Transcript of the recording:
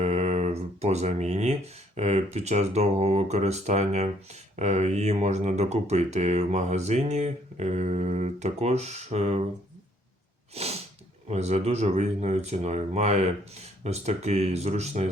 По заміні під час довгого використання. Її можна докупити в магазині також за дуже вигідною ціною. Має ось такий зручний.